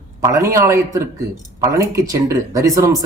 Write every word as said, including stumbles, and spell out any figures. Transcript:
பழனி ஆலயத்திற்கு பழனிக்கு சென்று தரிசனம்.